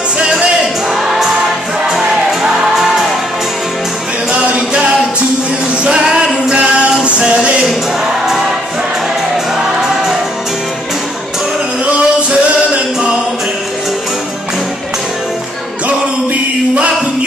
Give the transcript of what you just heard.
Sally. Well, all you gotta do is ride around, Sally. One of those early mornings, gonna be wiping.